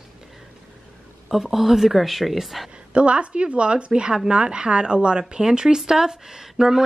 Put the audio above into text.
Of all of the groceries. The last few vlogs, we have not had a lot of pantry stuff. Normally